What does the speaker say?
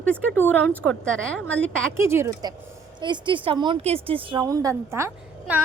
ರುಪೀಸ್ಗೆ 2 rounds ಕೊಡ್ತಾರೆ. ಅಲ್ಲಿ package ಇರುತ್ತೆ, ಇಷ್ಟಿಷ್ಟು ಅಮೌಂಟ್ಗೆ ಇಷ್ಟಿಷ್ಟು ರೌಂಡ್ ಅಂತ.